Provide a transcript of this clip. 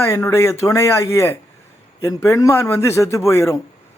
என்னுடைய துணையாகிய என் பெண்மான் வந்து செத்து போயிடும்.